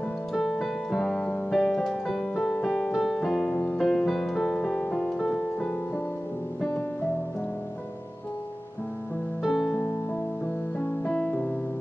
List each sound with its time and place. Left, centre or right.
0.3 s music: centre
9.4 s music: centre
10.8 s music: centre